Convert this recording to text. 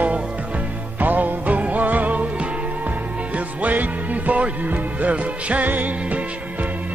All the world is waiting for you. There's a change.